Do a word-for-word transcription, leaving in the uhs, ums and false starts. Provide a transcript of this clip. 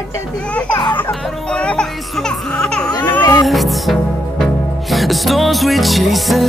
The storms we chase.